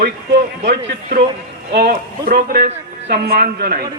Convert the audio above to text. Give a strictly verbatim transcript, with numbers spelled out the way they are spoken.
ঐক্য, বৈচিত্র্য ও প্রোগ্রেস সম্মান জানাই।